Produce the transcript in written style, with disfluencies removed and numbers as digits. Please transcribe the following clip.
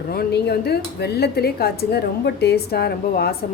நீங்கள் வந்து வெல்லத்திலே காய்ச்சுங்க, ரொம்ப டேஸ்ட்டாக ரொம்ப வாசமாக.